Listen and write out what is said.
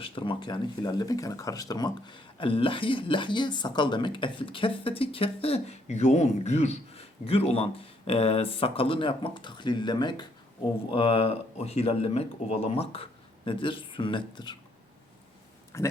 Karıştırmak yani hilallemek yani karıştırmak. El-lahye, lahye sakal demek. Kesseti, kesse yoğun, gür. Gür olan sakalı ne yapmak? Tahlillemek, o hilallemek, ovalamak nedir? Sünnettir. Yani.